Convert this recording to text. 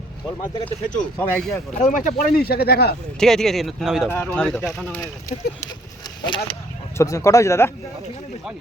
বল মাছ দেখাচ্ছে ফেচু। সব এক জায়গায় করে। আরে ওই মাছটা পড়েনি, সেকে দেখা। ঠিক আছে, ঠিক আছে, নামিয়ে দাও, নামিয়ে দাও। 36 কটা হয়েছে দাদা?